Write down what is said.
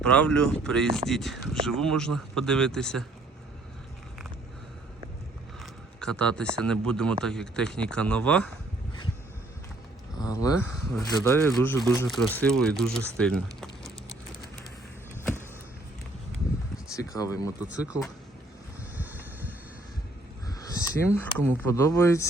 Правлю, приїздіть вживу, можна подивитися. Кататися не будемо, так як техніка нова. Але виглядає дуже-дуже красиво і дуже стильно. Цікавий мотоцикл. Всім, кому подобається.